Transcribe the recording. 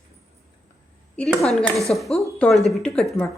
ಇಲ್ಲಿ ಹೊನ್ಗನೆ ಸೊಪ್ಪು ತೊಳೆದು ಬಿಟ್ಟು ಕಟ್ ಮಾಡ್ಕೊಂಡು.